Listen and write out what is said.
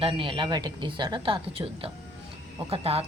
దాన్ని ఎలా బయటకు తీసాడో తాత చూద్దాం. ఒక తాత.